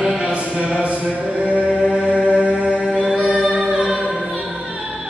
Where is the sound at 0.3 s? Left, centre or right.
Right.